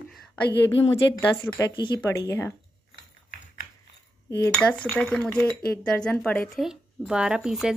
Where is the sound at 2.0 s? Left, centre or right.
Left.